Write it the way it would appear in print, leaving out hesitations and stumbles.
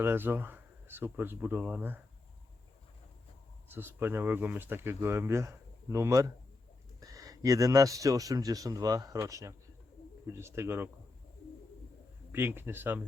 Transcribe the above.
Żelezo, super zbudowane. Co wspaniałego mieć takie gołębie. Numer 1182, roczniak 20 roku. Piękny samiec.